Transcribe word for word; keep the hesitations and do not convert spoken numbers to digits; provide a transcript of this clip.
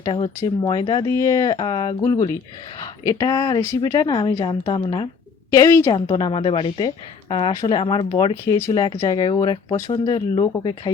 এটা হচ্ছে ময়দা দিয়ে গুলগুলি। এটা রেসিপিটা না আমি জানতাম না, কেউই জানতো না আমাদের বাড়িতে। আসলে আমার বর খেয়েছিল এক জায়গায়, ওর এক পছন্দের লোক ওকে খাই।